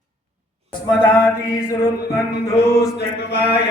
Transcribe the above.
अस्मदादिसुहृद्बन्धुस्त्यक्त्वा।